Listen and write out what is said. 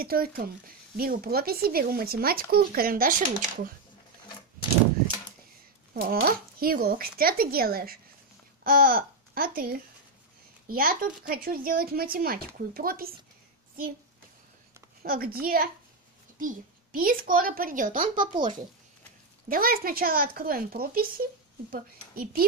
Той том. Беру прописи, беру математику, карандаш и ручку. О, Ирок, что ты делаешь? А ты? Я тут хочу сделать математику и пропись. А где Пи? Пи скоро придет, он попозже. Давай сначала откроем прописи, и Пи.